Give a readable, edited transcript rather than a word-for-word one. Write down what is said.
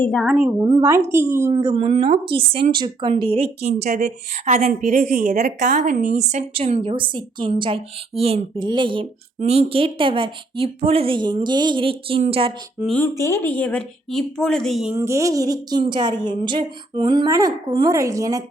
தானே உன் வாழ்க்கை இங்கு முன்னோக்கி சென்று கொண்டிருக்கின்றது. அதன் பிறகு எதற்காக நீ சற்றும் யோசிக்கின்றாய்? என் பிள்ளையே, நீ கேட்டவர் இப்பொழுது எங்கே இருக்கின்றார்? நீ தேடியவர் இப்பொழுது எங்கே இருக்கின்றார் என்று உன் மன குமுறல் எனக்கு.